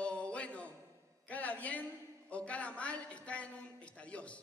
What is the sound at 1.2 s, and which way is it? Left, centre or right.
A man's voice, centre.